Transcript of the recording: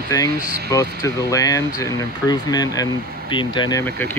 Things, both to the land and improvement and being dynamic.